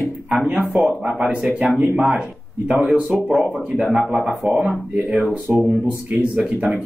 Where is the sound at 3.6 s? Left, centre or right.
Centre.